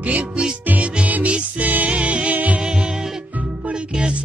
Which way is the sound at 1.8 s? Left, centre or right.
Right.